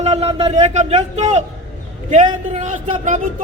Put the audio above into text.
అందరినీ ఏకం చేస్తూ కేంద్ర రాష్ట్ర ప్రభుత్వ.